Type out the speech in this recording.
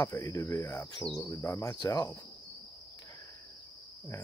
Happy to be absolutely by myself.